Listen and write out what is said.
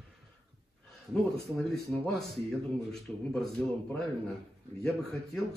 Ну вот остановились на вас, и я думаю, что выбор сделан правильно. Я бы хотел,